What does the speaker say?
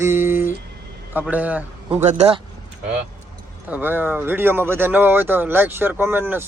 આપણે ઘુઘાદા. હા. તો ભાઈ, વિડીયોમાં બધા નવા હોય તો like, share, comment ને.